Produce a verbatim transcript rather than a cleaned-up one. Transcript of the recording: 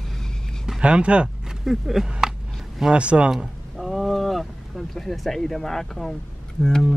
فهمتها؟ مع السلامة. آه كانت رحلة سعيدة معكم. يلا.